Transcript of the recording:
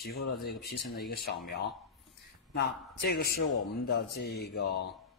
皮肤的这个皮层的一个扫描。那这个是我们的这个。